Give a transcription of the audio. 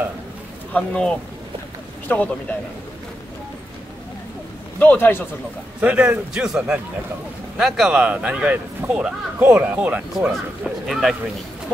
反応一言みたいな、どう対処するのか。それでジュースは何？中は。中は何がいいです？コーラ。コーラ。コーラにしましょう。現代風に。